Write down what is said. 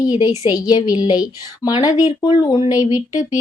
இதை செய்யவில்லை. மனதிற்குள் உன்னை விட்டு.